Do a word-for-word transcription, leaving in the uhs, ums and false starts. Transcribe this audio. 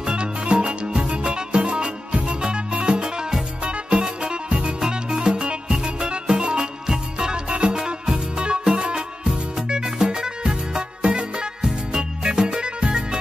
(no speech)